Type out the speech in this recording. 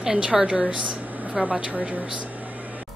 And chargers. I forgot about chargers.